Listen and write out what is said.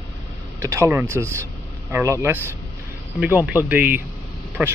The tolerances are a lot less. Let me go and plug the pressure.